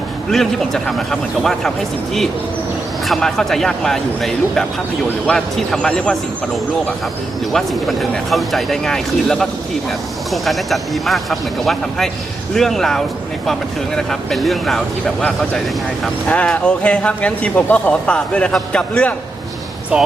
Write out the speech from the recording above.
เรื่องที่ผมจะทำนะครับ เหมือนกับว่าทำให้สิ่งที่ ธรรมะเข้าใจยากมาอยู่ในรูปแบบภาพยนตร์หรือว่าที่ธรรมะเรียกว่าสิ่งประโลมโลกอะครับหรือว่าสิ่งที่บันเทิงเนี่ยเข้าใจได้ง่ายขึ้น แล้วก็ทุกทีมเนี่ยโครงการนี้จัดดีมากครับเหมือนกับว่าทำให้เรื่องราวในความบันเทิงเนี่ยนะครับ เป็นเรื่องราวที่แบบว่าเข้าใจได้ง่ายครับ โอเคครับ งั้นทีมผมก็ขอฝากด้วยนะครับ กับเรื่อง